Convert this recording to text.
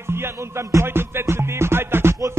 Hier an unserem Joint und setze dem Alltagsfrust.